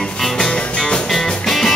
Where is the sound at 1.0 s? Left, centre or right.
Centre.